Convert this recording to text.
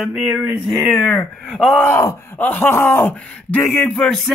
Amir is here. Oh, digging for.